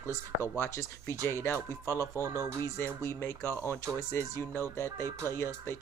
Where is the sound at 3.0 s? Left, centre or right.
Left.